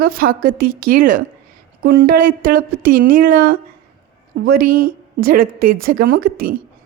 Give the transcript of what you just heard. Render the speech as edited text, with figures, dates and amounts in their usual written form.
फाकती कीळ, कुंडळे तळपती नीळ, वरी झळकते झगमगती.